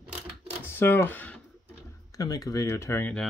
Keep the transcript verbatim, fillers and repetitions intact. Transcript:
So, I'm gonna make a video tearing it down.